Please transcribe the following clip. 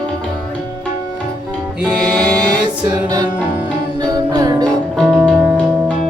యేసు నన్ను నడుపు.